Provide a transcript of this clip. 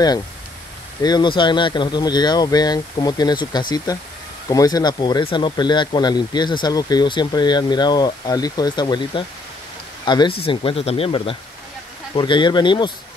Vean, ellos no saben nada que nosotros hemos llegado. Vean cómo tiene su casita. Como dicen, la pobreza no pelea con la limpieza. Es algo que yo siempre he admirado al hijo de esta abuelita. A ver si se encuentra también, ¿verdad? Porque ayer venimos.